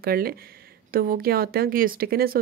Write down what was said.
कर लें तो वो क्या होता है, उनकी जो स्टिकनेस।